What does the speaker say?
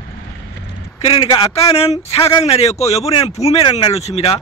그러니까 아까는 사각날이었고 이번에는 부메랑 날로 칩니다.